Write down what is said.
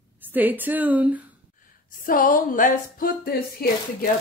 Stay tuned. So let's put this here together.